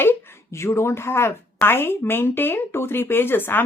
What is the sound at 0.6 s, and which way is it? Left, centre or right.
Speech, left.